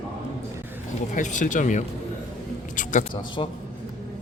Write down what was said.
국어 87점이요. 족같자. 수학.